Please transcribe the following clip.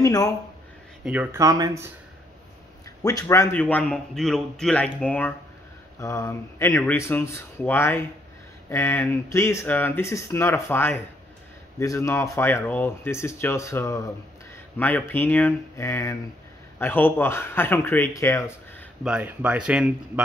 Me know in your comments which brand do you want more, do you like more, any reasons why. And please, this is not a fight. This is not a fight at all. This is just my opinion, and I hope I don't create chaos by saying.